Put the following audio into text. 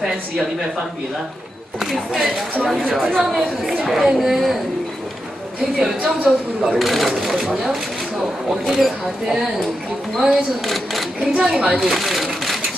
Fans 有啲咩分別咧？ 글쎄, 저는 베트남에 갔을 때는 되게 열정적으로 느껴졌거든요. 그래서 어디를 가든 공항에서도 굉장히 많이 이렇게.